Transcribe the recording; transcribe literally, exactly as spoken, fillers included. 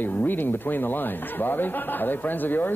Reading between the lines. Bobby, are they friends of yours?